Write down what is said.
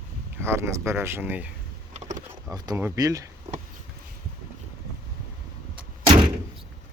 Гарно збережений автомобіль.